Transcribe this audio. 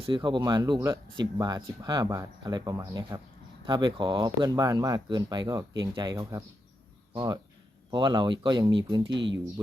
ซื้อเข้าประมาณลูกละ 10 บาท 15 บาทอะไรประมาณนี้ครับ ถ้าไปขอเพื่อนบ้านมากเกินไปก็เกรงใจเขาครับ เพราะว่าเราก็ยังมีพื้นที่อยู่